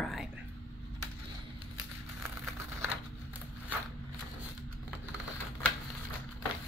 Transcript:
Right.